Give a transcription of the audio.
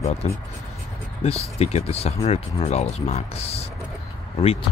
Button. This ticket is $100, $200 max.